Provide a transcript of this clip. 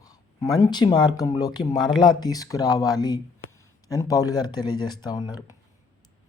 మంచి మార్గంలోకి మరలా తీసుకురావాలి అని పౌలు గారు తెలియజేస్తూ ఉన్నారు.